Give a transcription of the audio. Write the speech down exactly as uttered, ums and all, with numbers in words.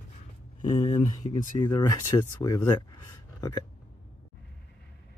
And you can see the ratchets way over there. Okay.